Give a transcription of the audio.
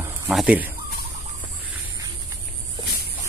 Mahathir.